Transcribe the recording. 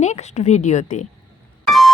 Next ভিডিওতে।